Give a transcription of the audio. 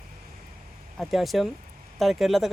അത്യാവശ്യം തരക്കേടില്ലാത്ത.